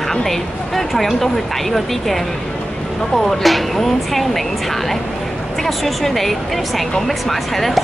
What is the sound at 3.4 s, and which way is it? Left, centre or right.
Speech, centre.